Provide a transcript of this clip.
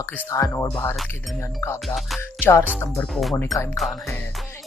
पाकिस्तान और भारत के दरमियान मुकाबला 4 सितंबर को होने का इम्कान है।